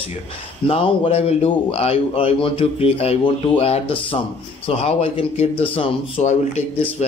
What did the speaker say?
Here. Now what I will do, I want to add the sum. So how I can get the sum? So I will take this